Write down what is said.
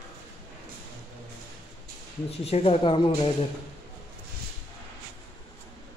ये शीशे का काम हो रहा है इधर।